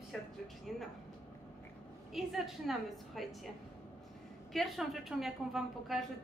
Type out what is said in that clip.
Siadł grzecznie, no. I zaczynamy, słuchajcie. Pierwszą rzeczą, jaką Wam pokażę,